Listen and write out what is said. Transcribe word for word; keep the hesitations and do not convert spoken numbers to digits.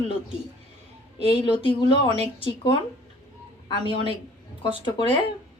লতি। এই লতিগুলো অনেক চিকন, আমি অনেক কষ্ট করে।